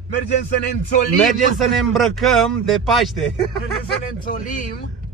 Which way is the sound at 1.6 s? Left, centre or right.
Centre.